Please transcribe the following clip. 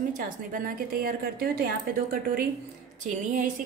में चाशनी बना के तैयार करती हूँ। तो यहाँ पे 2 कटोरी चीनी है इसी।